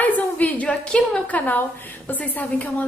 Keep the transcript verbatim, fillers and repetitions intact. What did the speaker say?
Mais um vídeo aqui no meu canal. Vocês sabem que é uma